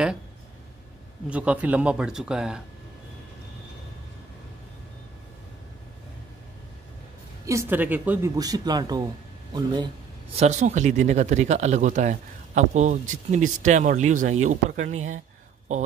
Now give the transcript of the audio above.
है जो काफ़ी लंबा बढ़ चुका है। इस तरह के कोई भी बुशी प्लांट हो उनमें सरसों खली देने का तरीका अलग होता है। आपको जितनी भी स्टेम और लीव्स हैं ये ऊपर करनी है और।